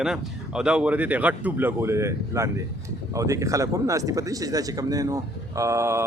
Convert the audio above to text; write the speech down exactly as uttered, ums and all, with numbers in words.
نه. او دا وګوره، دې ته غټ ټوب لګولی دی لاندې، او دې کې خلک هم ناست دي. پته نشته چې دا چې کوم دی نو.